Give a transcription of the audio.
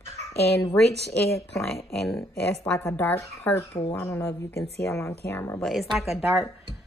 And rich eggplant, and it's like a dark purple. I don't know if you can tell on camera, but it's like a dark